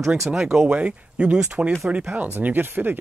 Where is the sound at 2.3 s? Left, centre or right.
Right.